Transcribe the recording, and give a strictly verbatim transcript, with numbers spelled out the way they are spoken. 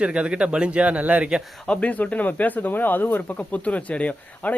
இருக்கு, அதுக்கிட்ட பலிஞ்சா நல்லா இருக்கே அப்படின்னு சொல்லிட்டு நம்ம பேசுறது மூலம் அது ஒரு பக்கம் புத்துணர்ச்சி அடையும். ஆனால்.